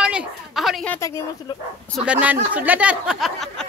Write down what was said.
Ako ni hatag nimo sudlanan, sudlanan.